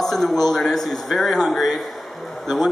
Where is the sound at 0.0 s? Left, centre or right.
Centre.